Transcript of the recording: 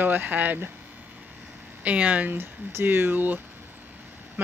Go ahead and do.